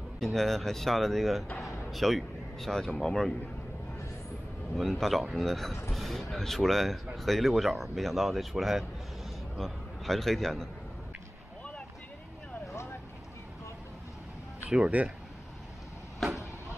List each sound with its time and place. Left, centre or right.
0.2 s a man's voice: centre
4.7 s a man's voice: centre
14.7 s speech: centre